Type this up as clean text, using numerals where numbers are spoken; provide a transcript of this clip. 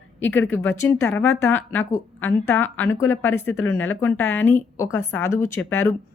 ఇక్కడికి వచ్చిన తర్వాత నాకు అంతా అనుకూల పరిస్థితులు నెలకొంటాయని ఒక సాధువు చెప్పారు.